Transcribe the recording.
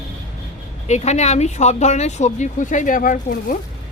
এখানে আমি সব ধরনের সবজির খোসাই ব্যবহার করব।